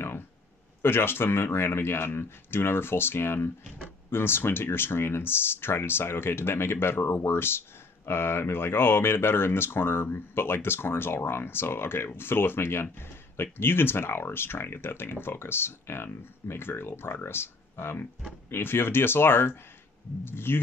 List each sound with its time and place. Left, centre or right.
0.8 s speech: left